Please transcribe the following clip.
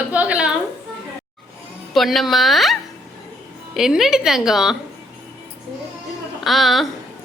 போகலாம். பொன்னம்மா, என்னடி தங்கம்? ஆ.